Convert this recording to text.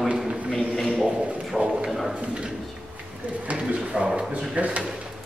We can maintain local control within our communities. Okay, thank you, Mr. Fowler. Mr. Kessler?